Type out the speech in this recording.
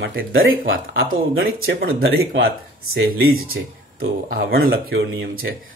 માટે દરેક વાત, આ તો ગણિત છે પણ દરેક વાત સહેલી જ છે. તો આ વણલખ્યો નિયમ છે.